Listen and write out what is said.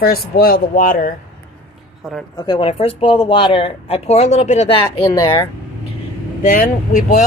First boil the water. Hold on. Okay, when I first boil the water, I pour a little bit of that in there. Then we boil.